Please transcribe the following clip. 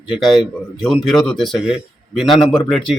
जे काय घेऊन फिरत होते सगळे बिना नंबर प्लेटची.